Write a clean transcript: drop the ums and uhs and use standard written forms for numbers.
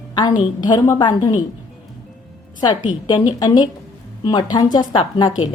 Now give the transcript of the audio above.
आणि धर्मबांधणीसाठी त्यांनी अनेक मठांच्या स्थापना केल्या.